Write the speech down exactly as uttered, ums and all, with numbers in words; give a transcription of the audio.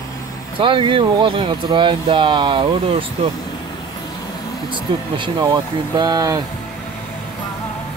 За, нэг ийм угаалгын газар байна да. Өөрөө өөртөө эцдүүд машин аваад юм байна.